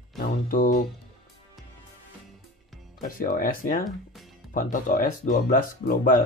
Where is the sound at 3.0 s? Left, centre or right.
Left.